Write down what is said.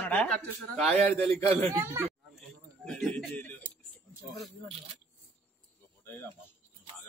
తాయారు తెలియకాదు.